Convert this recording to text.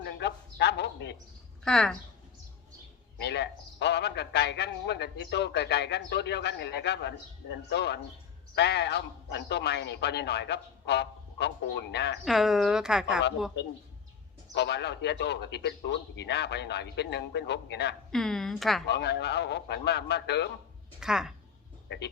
1 กับ 36 นี่ ค่ะ นี่แหละ เพราะว่ามันก็ไกลกัน มันก็สิโตไกลๆ กัน ตัวเดียวกันนี่แหละครับ อันโตอันแปรเอาอันโตใหม่นี่พอหน่อยๆ ครับ พอของปูนี่นะ เออ ค่ะ ค่ะ เพราะว่ามันเป็น เพราะว่าเราเสียโตก็สิเป็น 0 สินะ พอหน่อยสิเป็น 1 เป็น 6 นี่นะ ค่ะ บอกไงว่าเอา 6 หันมาเสริม ค่ะ ก็สิ